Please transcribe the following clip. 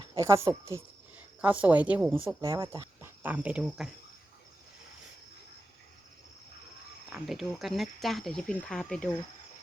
ไอ้ข้าวสุกที่ ข้าวสวยที่หุงสุกแล้วอะจ้ะตามไปดูกัน ตามไปดูกันนะจ๊ะเดี๋ยวจะพินพาไปดู